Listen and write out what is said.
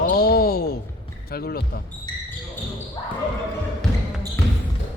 어우, 잘 돌렸다.